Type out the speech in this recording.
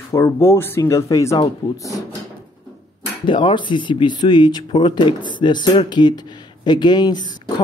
For both single-phase outputs. The RCCB switch protects the circuit against